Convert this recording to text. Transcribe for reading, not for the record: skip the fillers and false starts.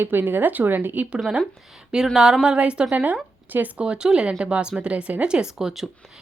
అయిపోయింది కదా చూడండి. ఇప్పుడు మనం మీరు నార్మల్ రైస్ తోటైనా చేసుకోవచ్చు, లేదంటే బాస్మతి రైస్ అయినా చేసుకోవచ్చు.